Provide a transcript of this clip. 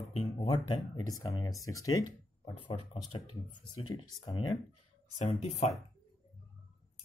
Being overtime, it is coming at 68, but for constructing facility it is coming at 75.